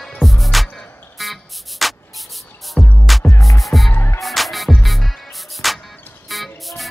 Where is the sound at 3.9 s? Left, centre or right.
Left.